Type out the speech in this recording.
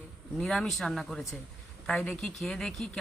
নিরামিষ রান্না করেছে, তাই দেখি খেয়ে দেখি।